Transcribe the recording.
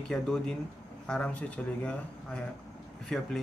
या 2 दिन आराम से चलेगा if you are playing.